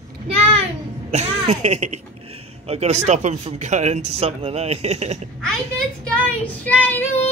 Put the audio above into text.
No, no. I've got to stop him from going into something, eh? I just going straight.